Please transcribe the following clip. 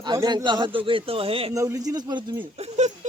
आम्ही अंका दोघं येतो आहे. नवलीचीच परत तुम्ही.